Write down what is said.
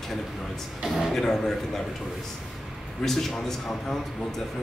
Cannabinoids in our American laboratories. Research on this compound will definitely